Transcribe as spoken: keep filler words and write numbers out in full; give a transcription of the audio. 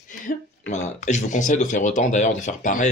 Voilà. Et je vous conseille de faire autant d'ailleurs, de faire pareil.